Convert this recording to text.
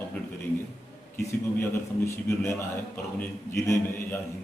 Complete करेंगे। किसी को भी अगर समझो शिविर लेना है परभणी जिले में या।